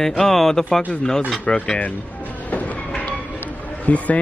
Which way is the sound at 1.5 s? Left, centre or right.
Left.